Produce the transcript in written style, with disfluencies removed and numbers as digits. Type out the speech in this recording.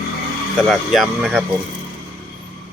สลักย้ำนะครับผม